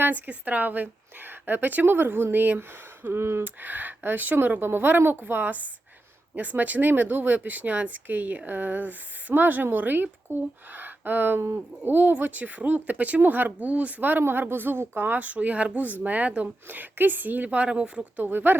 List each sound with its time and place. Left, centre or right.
0.0 s speech: right
3.4 s speech: right
10.7 s a sound: right
11.8 s speech: right
18.2 s speech: right